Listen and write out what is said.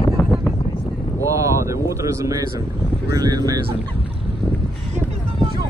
Wow, the water is amazing, really amazing.